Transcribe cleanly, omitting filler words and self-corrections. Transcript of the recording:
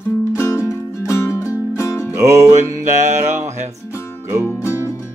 Knowing that I'll have to go.